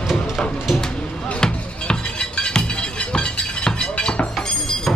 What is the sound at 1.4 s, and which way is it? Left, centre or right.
Music, centre.